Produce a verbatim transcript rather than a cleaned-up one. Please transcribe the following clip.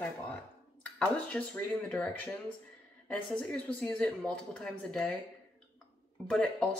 I bought. I was just reading the directions and it says that you're supposed to use it multiple times a day, but it also